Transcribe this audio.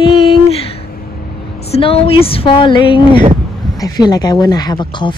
Snow is falling. I feel like I want to have a coffee.